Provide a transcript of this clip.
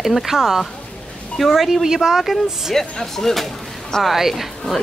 In the car. You all ready with your bargains? Yeah, absolutely. All right, let's